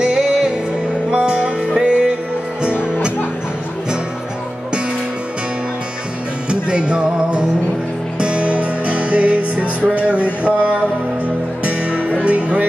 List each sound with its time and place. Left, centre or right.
0.0 s music: centre
6.5 s music: right